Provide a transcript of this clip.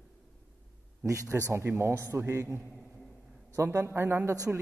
Nicht Ressentiments zu hegen, sondern einander zu lieben.